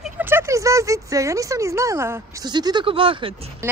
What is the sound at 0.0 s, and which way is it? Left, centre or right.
Speech, centre.